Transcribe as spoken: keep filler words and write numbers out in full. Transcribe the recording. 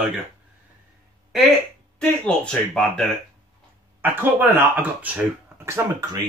It didn't look too bad, did it? I cut one out, I got two, because I'm a greedy.